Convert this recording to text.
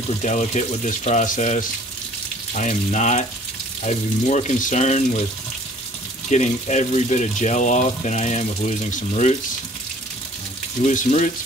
Super delicate with this process. I am not. I'd be more concerned with getting every bit of gel off than I am with losing some roots. You lose some roots,